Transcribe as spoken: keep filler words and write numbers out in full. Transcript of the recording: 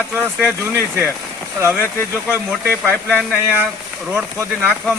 પાંચ વર્ષ એ જૂની છે, પણ હવેથી જો કોઈ મોટી પાઇપલાઇન અહીંયા રોડ ખોદી નાખવામાં.